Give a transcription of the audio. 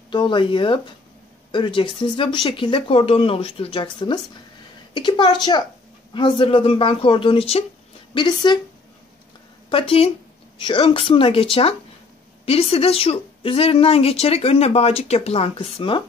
Dolayıp öreceksiniz ve bu şekilde kordonunu oluşturacaksınız. İki parça hazırladım ben kordon için. Birisi patiğin şu ön kısmına geçen, birisi de şu üzerinden geçerek önüne bağcık yapılan kısmı.